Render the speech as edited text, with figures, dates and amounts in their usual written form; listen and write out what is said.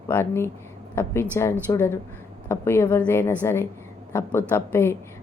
వారిని తప్పించాలని చూడరు. తప్పు ఎవరిదైనా సరే తప్పు తప్పే.